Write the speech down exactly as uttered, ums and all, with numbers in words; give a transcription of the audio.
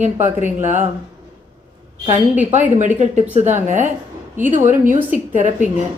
பார்க்குறீங்களா? கண்டிப்பாக இது மெடிக்கல் டிப்ஸு தாங்க. இது ஒரு மியூசிக் தெரப்பிங்க.